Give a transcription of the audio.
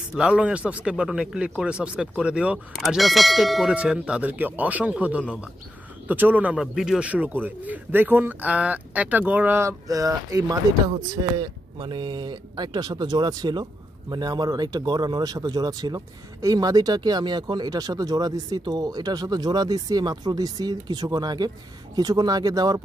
লাল রঙের সাবস্ক্রাইব বাটনে ক্লিক করে সাবস্ক্রাইব করে দিও। আর যারা সাবস্ক্রাইব করেছেন তাদেরকে অসংখ্য ধন্যবাদ। তো চলুন আমরা ভিডিও শুরু করি। দেখুন, একটা গড়া, এই মাদিটা হচ্ছে মানে আরেকটার সাথে জোড়া ছিল, মানে আমার আরেকটা গড়া নরের সাথে জোড়া ছিল। এই মাদিটাকে আমি এখন এটার সাথে জোড়া দিচ্ছি। তো এটার সাথে জোড়া দিচ্ছি, মাত্র দিচ্ছি কিছুক্ষণ আগে। কিছুক্ষণ আগে দেওয়ার